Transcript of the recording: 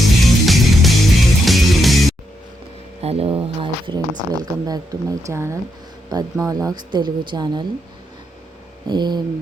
Hello, hi friends, welcome back to my channel Padma vlogs Telugu channel.